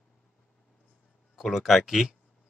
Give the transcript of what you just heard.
Vou colocar aqui.